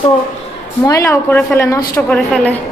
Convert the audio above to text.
তো ময়লাও করে ফেলে, নষ্ট করে ফেলে।